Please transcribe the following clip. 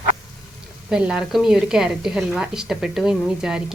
അപ്പോൾ എല്ലാവർക്കും ഈ ഒരു ക്യാരറ്റ് ഹൽവ ഇഷ്ടപ്പെട്ടു എന്ന് വിചാരിക്കുന്നു.